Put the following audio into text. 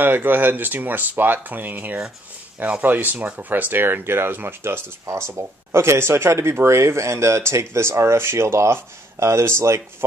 Go ahead and just do more spot cleaning here, and I'll probably use some more compressed air and get out as much dust as possible. Okay, so I tried to be brave and take this RF shield off. There's like